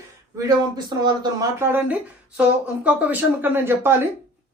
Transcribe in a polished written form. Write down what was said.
Video పంపిస్తున్న వాళ్ళతో మాట్లాడండి. So ఇంకొక విషయం ఇక్కడ నేను చెప్పాలి.